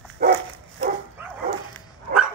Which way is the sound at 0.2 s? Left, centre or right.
Right.